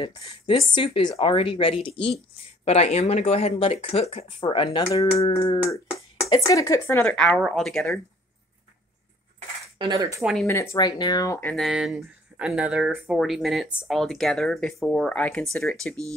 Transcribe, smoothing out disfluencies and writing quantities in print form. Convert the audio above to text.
This soup is already ready to eat, but I am going to go ahead and let it cook for another, it's going to cook for another hour altogether. Another 20 minutes right now, and then another 40 minutes altogether before I consider it to be